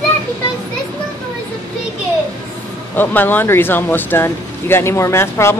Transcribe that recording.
That because this number is the biggest. Oh, my laundry is almost done. You got any more math problems?